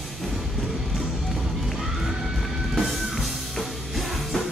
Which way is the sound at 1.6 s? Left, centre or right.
Centre.